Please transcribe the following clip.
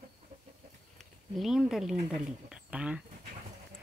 Linda, linda, linda, tá?